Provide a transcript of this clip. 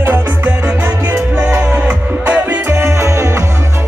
Rock steady, make it play every day.